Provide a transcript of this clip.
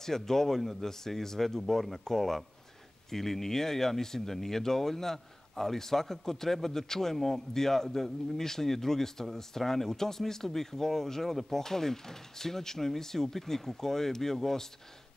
Dovoljna da se izvedu borna kola ili nije. Ja mislim da nije dovoljna, ali svakako treba da čujemo mišljenje druge strane. U tom smislu bih želeo da pohvalim sinoćnu emisiju Upitnik u kojoj je bio gost